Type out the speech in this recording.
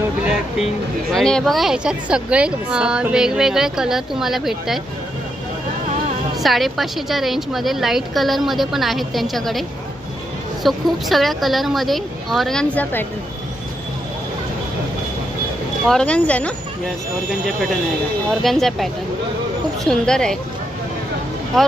Black, pink. आणि हे बघा, ह्याच्यात सगळे वेगवेगळे कलर तुम्हाला भेटत आहेत. 550च्या रेंजमध्ये लाईट कलरमध्ये पण आहेत त्यांच्याकडे. सो खूप सगळ्या कलरमध्ये organza pattern, organza ना? Yes, organza pattern आएगा. ऑर्गन्झा पॅटर्न खूप सुंदर आहे. और.